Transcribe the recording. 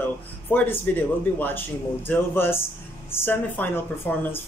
For this video, we'll be watching Moldova's semi-final performance.